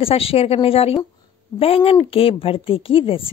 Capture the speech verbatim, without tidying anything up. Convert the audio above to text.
के साथ शेयर करने जा रही हूँ बैंगन के भरते की रेसिपी।